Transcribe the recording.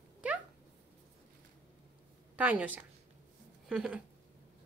Да? Танюша.